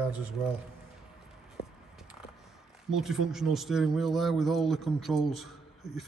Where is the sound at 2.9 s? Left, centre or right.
Centre.